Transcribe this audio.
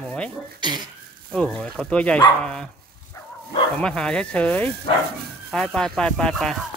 หมวย โอ้โหเขาตัวใหญ่กว่า เขามาหาเฉยๆ ไปไปไปไปไป